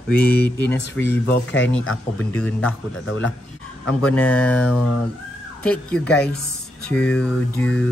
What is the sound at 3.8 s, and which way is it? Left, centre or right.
Speech, centre.